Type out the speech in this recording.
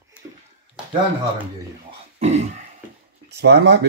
Dann haben wir hier noch zweimal mit